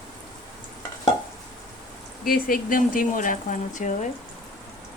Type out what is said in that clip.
Gas એકદમ ધીમો રાખવાનો છે હવે.